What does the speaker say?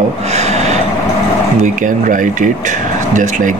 We can write it just like.